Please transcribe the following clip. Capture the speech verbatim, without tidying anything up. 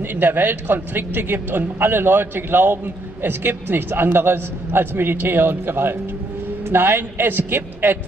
In der Welt Konflikte gibt und alle Leute glauben, es gibt nichts anderes als Militär und Gewalt. Nein, es gibt etwas.